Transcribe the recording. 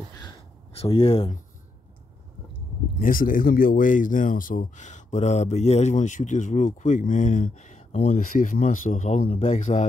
So yeah, it's gonna be a ways down. So, but yeah, I just want to shoot this real quick, man. And I wanted to see it for myself. So I was on the backside.